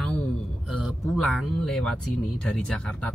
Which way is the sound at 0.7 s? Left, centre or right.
Centre.